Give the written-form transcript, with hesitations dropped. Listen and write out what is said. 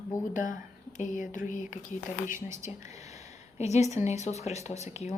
Будда и другие какие-то личности. Единственный Ісус Христос, який.